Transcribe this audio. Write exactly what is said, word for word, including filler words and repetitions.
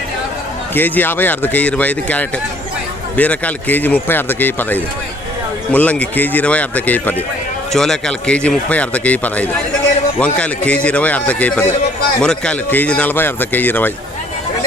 KG యాభై, అర్ధ KG ఇరవై ఐదు క్యారెట్. బీరకాయలు కేజీ ముప్పై, అర్ధ కేజీ పదహైదు. ముల్లంగి కేజీ ఇరవై, అర్ధ కేజీ పది. చోలేకాయలు కేజీ ముప్పై, అర్ధ కేజీ పదహైదు. వంకాయలు కేజీ ఇరవై, అర్ధ కేజీ పది. మునక్కాయలు కేజీ నలభై, అర్ధ కేజీ ఇరవై.